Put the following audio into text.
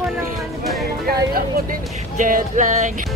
Ako din. Jet lag.